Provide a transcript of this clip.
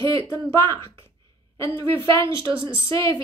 Hurt them back. And revenge doesn't serve.